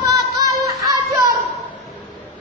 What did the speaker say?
الحجر.